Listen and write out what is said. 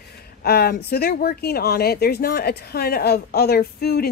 So they're working on it. There's not a ton of other food.